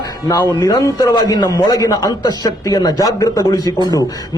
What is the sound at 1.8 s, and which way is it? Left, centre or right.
A man's voice, left.